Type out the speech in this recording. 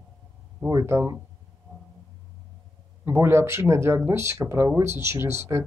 Ой, там более обширная диагностика проводится через.